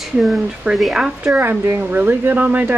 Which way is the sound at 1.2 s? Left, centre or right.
Right.